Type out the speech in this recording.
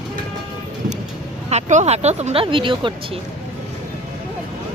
হাঁটো হাঁটো তোমরা, ভিডিও করছি।